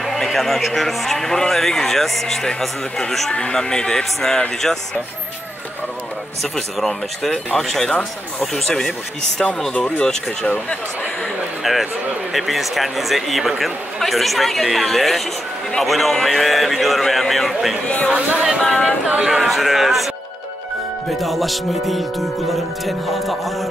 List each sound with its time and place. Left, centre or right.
0.0 s a man's voice: centre
3.3 s speech: centre
6.4 s speech: centre
9.7 s speech: left
11.6 s a man's voice: centre
17.8 s speech: left
18.1 s speech: right
18.6 s speech: centre
19.2 s a man's voice: centre
21.2 s a man's voice: centre